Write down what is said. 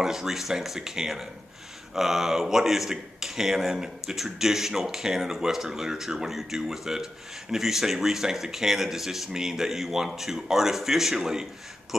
Is rethink the canon. What is the canon, the traditional canon of Western literature? What do you do with it? And if you say rethink the canon, does this mean that you want to artificially put